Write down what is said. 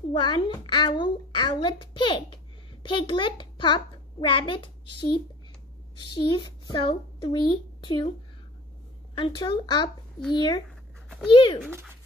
One owl, owlet, pig. Piglet, pup, rabbit, sheep, she's so 3, 2, until up, year, you.